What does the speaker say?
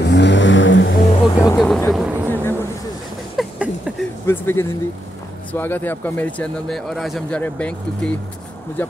Okay, we'll speak in Hindi. स्वागत है आपका मेरे चैनल में। और आज हम जा रहे हैं बैंक, क्योंकि मुझे।